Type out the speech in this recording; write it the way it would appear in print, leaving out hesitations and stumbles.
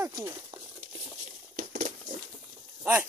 Vai.